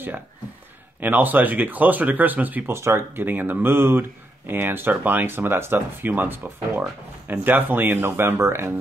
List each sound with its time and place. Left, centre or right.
1.0 s speech: right
2.7 s speech: right
3.3 s speech: right